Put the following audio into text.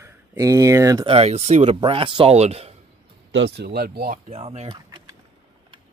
And all right, let's see what a brass solid does to the lead block down there.